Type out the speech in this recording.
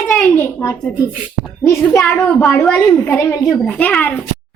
जाएंगे। हाँ, तो ठीक है। 20 રૂપિયા આડું ભાડું આલી ને ઘરે મેલજો ભરા. તે હારું.